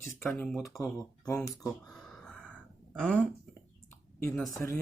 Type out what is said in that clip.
Naciskanie młotkowo, wąsko. A jedna seria.